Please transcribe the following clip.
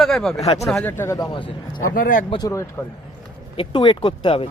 টাকায় পাবেন। এখন 1000 টাকা দাম আছে। আপনারা এক বছর ওয়েট করেন। একটু ওয়েট করতে হবে।